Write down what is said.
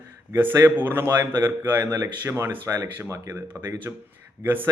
ഗസയെ പൂർണ്ണമായും തകർക്കുക എന്ന ലക്ഷ്യമാണ് ഇസ്രായേൽ ലക്ഷ്യമാക്കിയത്. പ്രത്യേകിച്ചും ഗസ.